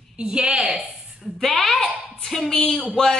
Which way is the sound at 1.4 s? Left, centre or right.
Centre.